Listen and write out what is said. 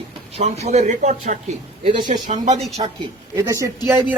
সংসদের রেকর্ড সাক্ষী, এদেশের সাংবাদিক সাক্ষী, এদেশের টিআইবি।